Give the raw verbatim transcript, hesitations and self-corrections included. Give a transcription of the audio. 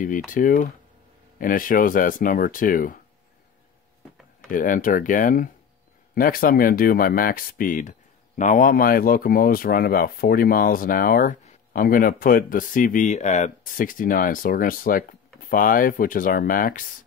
C V two, and it shows that's number two. Hit enter again. Next, I'm gonna do my max speed. Now I want my locomotives to run about forty miles an hour. I'm gonna put the C V at sixty-nine, so we're gonna select five, which is our max.